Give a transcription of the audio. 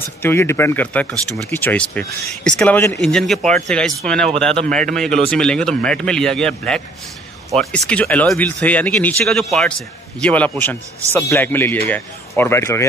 सकते हो, ये डिपेंड करता है कस्टमर की चॉइस पे। इसके अलावा जो इंजन के पार्ट थे गाइस, उसमें मैंने आपको बताया था मैट में ये ग्लोसी में लेंगे, तो मैट में लिया गया ब्लैक। और इसके जो एलॉय व्हील थे, यानी कि नीचे का जो पार्ट्स है ये वाला पोर्शन सब ब्लैक में ले लिया गया है और वाइट कलर का।